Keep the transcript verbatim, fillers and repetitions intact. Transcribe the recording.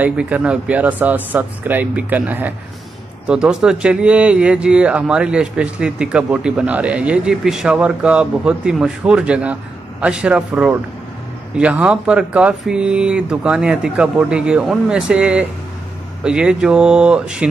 Like भी करना है और प्यारा सा सब्सक्राइब भी करना है। तो दोस्तों चलिए, ये जी हमारे लिए स्पेशली तिक्का बोटी बना रहे हैं। ये जी पेशावर का बहुत ही मशहूर जगह अशरफ रोड, यहाँ पर काफ़ी दुकानें हैं तिक्का बोटी के। उनमें से ये जो।